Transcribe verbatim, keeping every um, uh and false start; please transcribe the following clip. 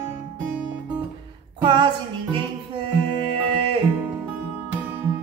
Quase ninguém vê.